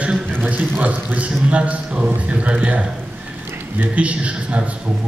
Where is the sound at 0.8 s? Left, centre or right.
Right.